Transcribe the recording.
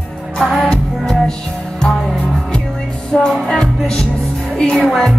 I'm fresh, I am feeling so ambitious. You and